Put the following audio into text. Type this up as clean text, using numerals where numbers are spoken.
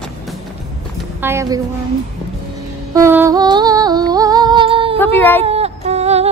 Hi everyone. Oh, Copyright.